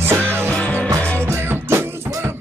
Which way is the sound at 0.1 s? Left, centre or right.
Right.